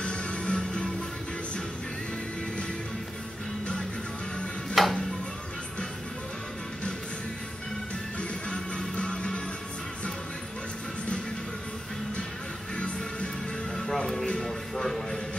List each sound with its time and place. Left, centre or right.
0.0 s music: left
4.8 s music: centre
8.2 s music: left
12.7 s music: left
13.7 s music: centre